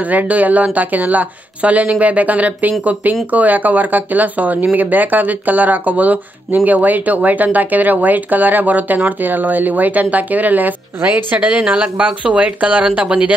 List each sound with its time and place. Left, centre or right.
0.1 s speech: right